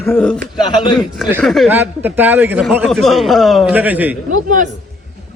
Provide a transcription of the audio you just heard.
তার হয়ে গেছে, ফরকাইতেছে লাগাইছে। মুখ মস।